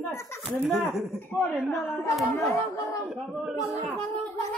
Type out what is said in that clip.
Remme, ko remme la, remme.